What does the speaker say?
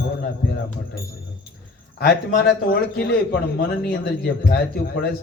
ભવના ફેરા મટે છે. આત્માને તો ઓળખી લે, પણ મનની અંદર જે ભ્રાંતિઓ પડે છે.